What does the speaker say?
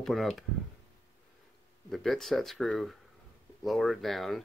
Open up the bit set screw, lower it down.